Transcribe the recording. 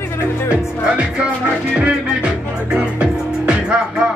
Alikam na kinini kihaha.